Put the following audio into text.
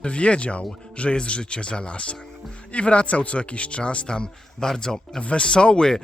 Wiedział, że jest życie za lasem. I wracał co jakiś czas tam bardzo wesoły.